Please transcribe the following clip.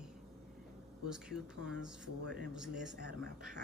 Was coupons for it and was less out of my pocket.